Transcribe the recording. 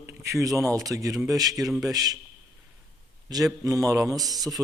216 25 25. Cep numaramız 0.